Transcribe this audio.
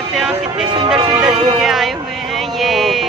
सकते हैं आप कितने सुंदर सुंदर झुमके आए हुए हैं। ये।